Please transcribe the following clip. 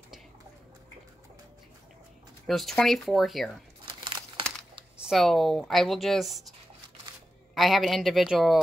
There's 24 here. So I will just, I have an individual